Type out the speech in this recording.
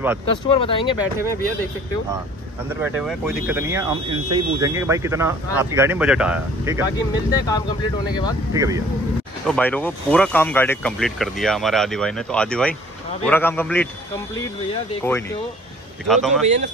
बात। कस्टमर बताएंगे, बैठे हुए भैया देख सकते हो। हाँ अंदर बैठे हुए हैं, कोई दिक्कत नहीं है। हम इनसे ही पूछेंगे कि भाई कितना आपकी गाड़ी में बजट आया, ठीक है। बाकी मिलते हैं काम कंप्लीट होने के बाद। ठीक है भैया। तो भाई लोगों पूरा काम गाड़ी कंप्लीट कर दिया हमारे आदि भाई ने। तो आदि भाई पूरा काम कंप्लीट? कंप्लीट भैया, देख सकते हो। कोई नहीं, दिखाता हूँ मैं। भैया ने।